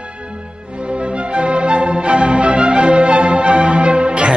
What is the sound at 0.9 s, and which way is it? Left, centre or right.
Music, right.